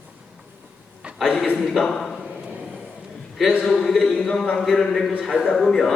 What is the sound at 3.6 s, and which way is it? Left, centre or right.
A man's voice, centre.